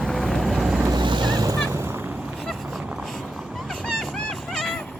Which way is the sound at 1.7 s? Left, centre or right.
Right.